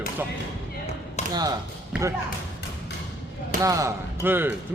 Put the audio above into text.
자, 하나, 둘, 하나, 둘.